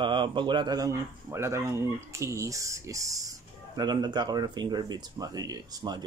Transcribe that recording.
Pag wala talagang case is talagang nagkakaroon ng fingerprint smudges.